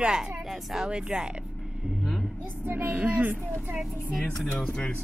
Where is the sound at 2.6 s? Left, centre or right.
Right.